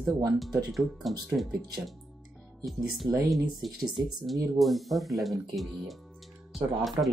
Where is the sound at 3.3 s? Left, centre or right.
Centre.